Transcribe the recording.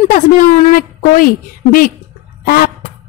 तस्वीरों में उन्होंने कोई भी ऐप।